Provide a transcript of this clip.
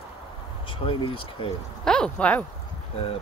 Chinese kale. Oh, wow.